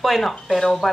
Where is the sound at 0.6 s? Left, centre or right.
Centre.